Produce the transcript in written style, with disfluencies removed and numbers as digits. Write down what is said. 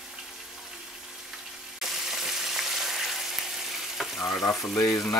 All right, our fillet is